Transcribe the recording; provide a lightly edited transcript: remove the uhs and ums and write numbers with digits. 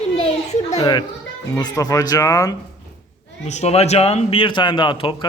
Şuradayım. Evet. Mustafa Can. Mustafa Can bir tane daha top.